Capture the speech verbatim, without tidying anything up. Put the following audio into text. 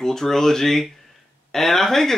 Trilogy, and I think